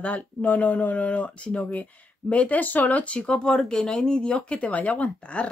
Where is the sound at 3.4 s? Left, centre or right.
Centre.